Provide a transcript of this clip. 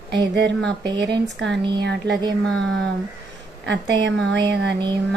Either మా parents కానీ, అట్లాగే మా అత్తయ్య మావయ్య కానీ.